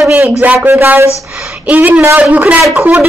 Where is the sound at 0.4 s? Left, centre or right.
Right.